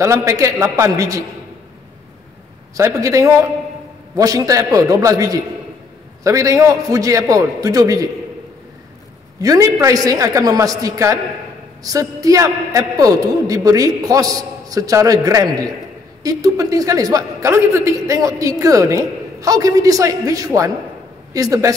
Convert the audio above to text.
Dalam paket 8 biji. Saya pergi tengok Washington Apple 12 biji. Saya pergi tengok Fuji Apple 7 biji. Unit pricing akan memastikan setiap apple tu diberi kos secara gram dia. Itu penting sekali sebab kalau kita tengok tiga ni, how can we decide which one is the best?